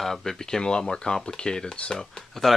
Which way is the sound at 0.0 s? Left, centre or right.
Centre.